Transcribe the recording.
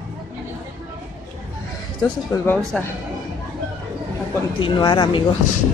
Entonces pues vamos a continuar, amigos.